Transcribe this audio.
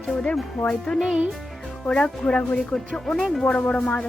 ওদের ভয় তো নেই, ওরা ঘোরাঘুরি করছে। অনেক বড় বড় মাছ।